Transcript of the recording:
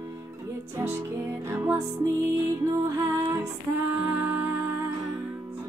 Je ťažké na vlastných nohách stáť.